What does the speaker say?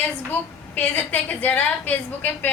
Facebook পেজের থেকে যারা ফেসবুকে।